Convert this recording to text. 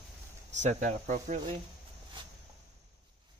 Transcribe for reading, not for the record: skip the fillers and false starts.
Set that appropriately.